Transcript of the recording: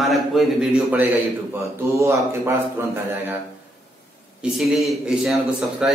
हमारा कोई भी वीडियो पड़ेगा यूट्यूब पर तो वो आपके पास तुरंत आ जाएगा। इसीलिए इस चैनल को सब्सक्राइब।